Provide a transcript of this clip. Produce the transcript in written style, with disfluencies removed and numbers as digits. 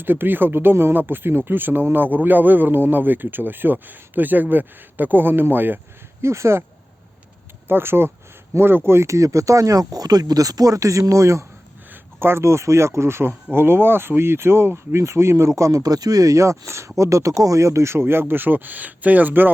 Ти приїхав додому, вона постійно включена, вона руля вивернула, вона виключила. Все. Тобто, якби такого немає. І все. Так що, може, в кого які є питання, хтось буде спорити зі мною. У кожного своя, кажу, що голова, свої цього, він своїми руками працює. Я от до такого я дійшов. Якби що це я збирав.